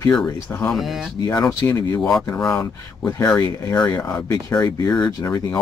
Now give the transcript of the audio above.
Pure race, the hominids. Yeah. I don't see any of you walking around with big hairy beards and everything.